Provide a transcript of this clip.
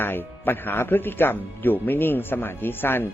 ปัญหาพฤติกรรมอยู่ไม่นิ่งสมาธิสั้น